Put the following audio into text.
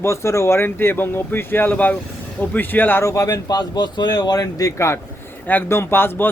বছরের ওয়ারেন্টি এবং অফিসিয়াল আরও পাবেন 5 বছরের ওয়ারেন্টি কার্ড, একদম 5 বছর।